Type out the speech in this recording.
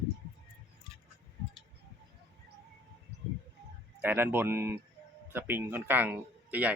แต่ด้านบน สปริงค่อนข้างจะใหญ่